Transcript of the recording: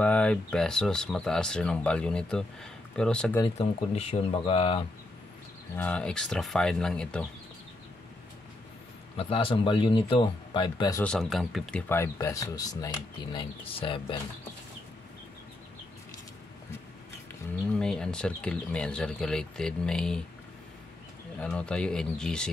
5 pesos. Mataas rin ang value nito. Pero sa ganitong kondisyon, baka extra fine lang ito. Mataas ang value nito, 5 pesos hanggang 55 pesos, 1997. May uncirculated, may ano tayo, NGC.